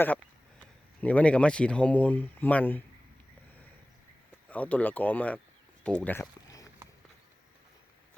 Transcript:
นะครับ นี่วันนี้ก็มาฉีดฮอร์โมนมัน เอาต้นละกอมาปลูกนะครับ